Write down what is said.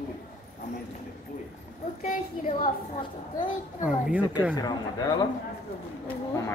Por que tirou a foto tão Albino Você quer tirar uma dela? Uhum.